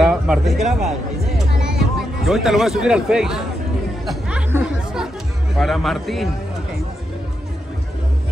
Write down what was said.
Martín. Yo ahorita lo voy a subir al Face. Para Martín.